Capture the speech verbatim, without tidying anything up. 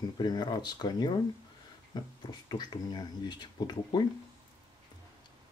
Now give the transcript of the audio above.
Например, отсканируем. Это просто то, что у меня есть под рукой.